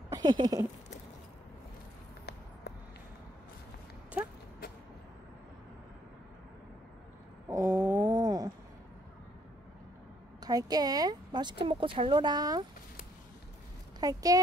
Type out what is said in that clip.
자. 오. 갈게. 맛있게 먹고 잘 놀아. 갈게.